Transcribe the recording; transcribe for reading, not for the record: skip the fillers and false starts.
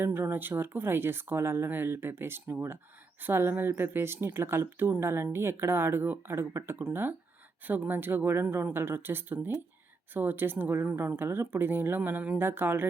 Brown వచ్చే వరకు fry చేసుకోవాలి అల్లం వెల్లుల్లిపాయ పేస్ట్ని కూడా. సో అల్లం వెల్లుల్లిపాయ పేస్ట్ని ఇట్లా కలుపుతూ ఉండాలండి, ఎక్కడ అడుగు అడుగు పట్టకుండా. సో మంచిగా golden brown colour వచ్చేస్తుంది. సో వచ్చేసింది golden brown colour. ఇప్పుడు దీనిలో మనం ఇందాక ఆల్రెడీ.